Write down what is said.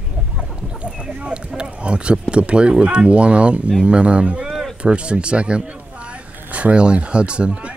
Walks up the plate with one out and men on first and second, trailing Hudson.